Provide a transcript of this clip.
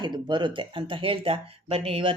ಇದು ಬರುತ್ತೆ ಅಂತ ಹೇಳ್ತಾ ಬನ್ನಿ ಇವತ್ತು.